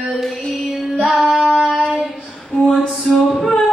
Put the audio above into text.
Early light. What so